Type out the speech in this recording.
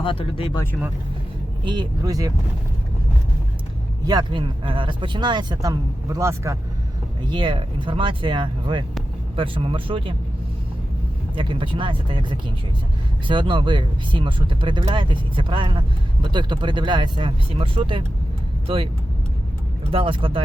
Багато людей бачимо. І, друзі, як він розпочинається, там, будь ласка, є інформація в першому маршруті, як він починається та як закінчується. Все одно ви всі маршрути передивляєтесь, і це правильно, бо той, хто передивляється всі маршрути, той вдало складає.